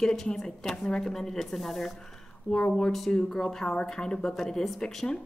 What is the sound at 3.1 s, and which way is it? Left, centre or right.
A woman's voice, centre.